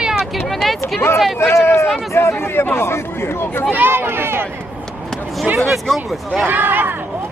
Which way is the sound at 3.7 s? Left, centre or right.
Right.